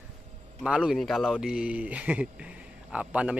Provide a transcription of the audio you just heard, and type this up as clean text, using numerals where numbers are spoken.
Malu ini kalau di apa namanya.